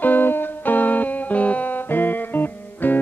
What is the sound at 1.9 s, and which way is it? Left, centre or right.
Music, left.